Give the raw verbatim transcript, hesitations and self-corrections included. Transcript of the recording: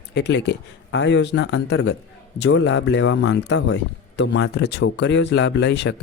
એટલે કે આ યોજના અંતર્ગત જો લાભ લેવા માંગતા હોય તો માત્ર છોકરીઓ જ લાભ લઈ શકે.